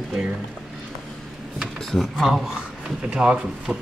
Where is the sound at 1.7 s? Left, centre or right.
Centre.